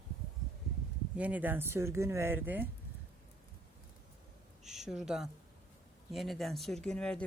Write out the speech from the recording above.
Yeniden sürgün verdi. Şuradan yeniden sürgün verdi.